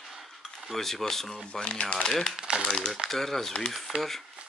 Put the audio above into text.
Dove si possono bagnare, bella per terra, Swiffer.